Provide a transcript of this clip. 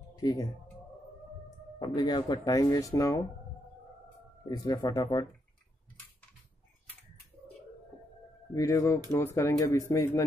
ठीक है। अब देखिए आपका टाइम वेस्ट ना हो इसलिए फटाफट वीडियो को क्लोज करेंगे। अब इसमें इतना।